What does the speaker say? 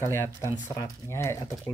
Kelihatan seratnya atau.